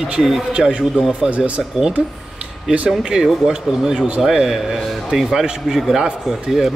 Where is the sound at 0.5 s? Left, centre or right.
Centre.